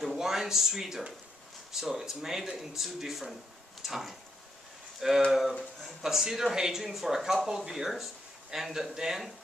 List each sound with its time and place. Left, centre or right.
0.0 s speech: centre
3.8 s a sound: centre
5.3 s speech: centre